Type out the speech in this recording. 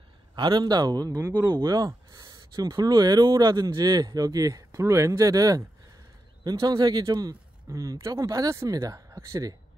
아름다운 문그로우고요. 지금 블루 에로우라든지 여기 블루 엔젤은 은청색이 좀 조금 빠졌습니다. 확실히.